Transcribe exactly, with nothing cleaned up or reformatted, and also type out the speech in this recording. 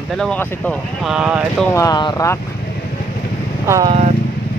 Dalawa kasi to. Uh, itong uh, rack at